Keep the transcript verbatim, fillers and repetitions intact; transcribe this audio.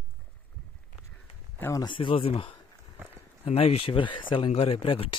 Evo nas, izlazimo na najviši vrh Zelen Gore, Bregoč.